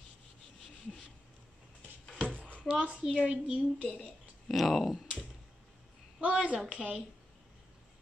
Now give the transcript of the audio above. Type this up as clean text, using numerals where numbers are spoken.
Cross here, you did it. No. Well, it's okay.